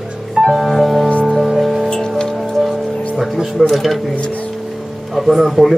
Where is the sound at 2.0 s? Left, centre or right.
Centre.